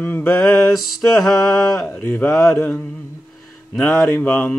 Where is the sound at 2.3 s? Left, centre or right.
Centre.